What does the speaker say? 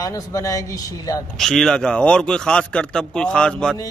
Dance बनाएगी शीला का। शीला का। और कोई खास करतब, कोई खास बात?